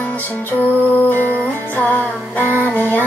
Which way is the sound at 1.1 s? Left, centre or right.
Left.